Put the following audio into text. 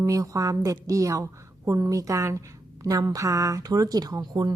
มีความเด็ดเดี่ยว คุณมีการนำพาธุรกิจของคุณ